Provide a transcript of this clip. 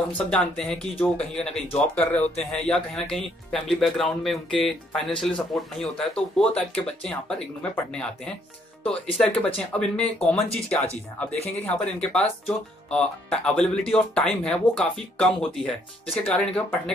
हम सब जानते हैं कि जो कहीं ना कहीं जॉब कर रहे होते हैं या कहीं ना कहीं फैमिली बैकग्राउंड में उनके फाइनेंशियल सपोर्ट नहीं होता है, तो वो टाइप के बच्चे यहाँ पर इग्नू में पढ़ने आते हैं। तो इस टाइप के बच्चे हैं। अब इनमें कॉमन चीज क्या चीज है, आप देखेंगे कि यहाँ पर इनके पास जो availability of time है वो काफी कम होती है, जिसके कारण इनके पढ़ने।